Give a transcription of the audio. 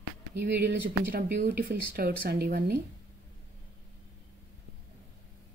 ఈ వీడియోలో చూపించిన బ్యూటిఫుల్ స్కర్ట్స్ అండి ఇవన్నీ.